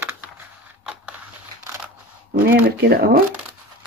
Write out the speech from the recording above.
ونعمل كده اهو.